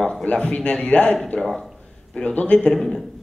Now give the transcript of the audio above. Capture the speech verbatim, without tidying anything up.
La finalidad de tu trabajo. Pero ¿dónde termina?